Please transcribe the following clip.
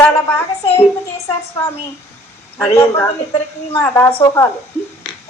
చాలా బాగా సేవింపు చేశారు స్వామి. మీ దంపతులు ఇద్దరికి మా దాసోహాలు.